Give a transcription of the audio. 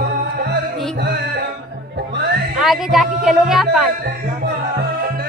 ठीक, आगे जाके खेलोगे आप पार्ट?